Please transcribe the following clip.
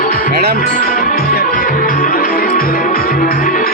Madam.